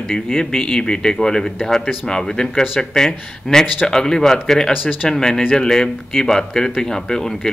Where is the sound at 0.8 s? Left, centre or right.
Left.